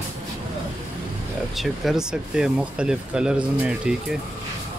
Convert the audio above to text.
आप चेक कर सकते हैं मुख्तलिफ़ कलर्स में, ठीक है।